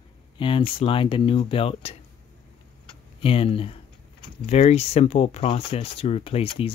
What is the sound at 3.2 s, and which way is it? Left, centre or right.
Speech, left.